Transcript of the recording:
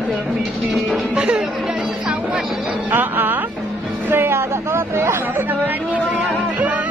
Trea, tak tahu lah Trea.